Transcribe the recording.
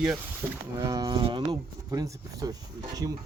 Є, ну, в принципі, все. Чим.